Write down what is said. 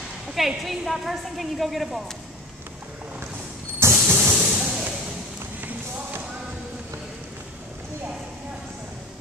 Okay, please, that person, can you go get a ball? Okay.